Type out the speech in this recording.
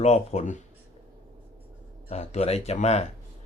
รอผล ตัวใดจะมา